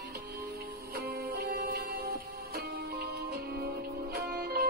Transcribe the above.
(no speech)